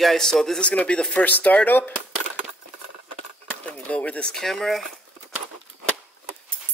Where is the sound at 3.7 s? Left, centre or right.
Left.